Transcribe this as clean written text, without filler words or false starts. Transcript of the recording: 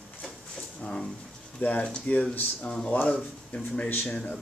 That gives a lot of information.